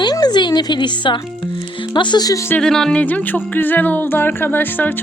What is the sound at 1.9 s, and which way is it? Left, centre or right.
Speech, left.